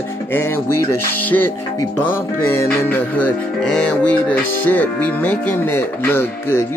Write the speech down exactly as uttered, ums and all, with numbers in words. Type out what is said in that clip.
And we the shit, we bumping in the hood. And we the shit, we making it look good. You